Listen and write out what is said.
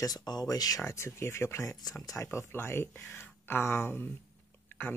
Just always try to give your plant some type of light. I'm